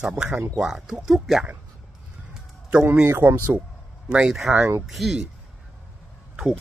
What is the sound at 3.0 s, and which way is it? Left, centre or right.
Speech, right.